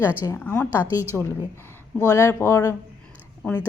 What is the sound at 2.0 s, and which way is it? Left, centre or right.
Speech, left.